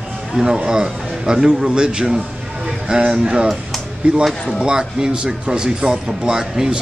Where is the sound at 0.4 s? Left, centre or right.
Centre.